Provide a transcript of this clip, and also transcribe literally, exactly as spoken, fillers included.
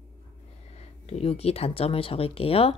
그리고 여기 단점을 적을게요.